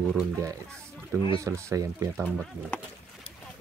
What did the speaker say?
Turun guys, tunggu selesai yang punya tambak dulu.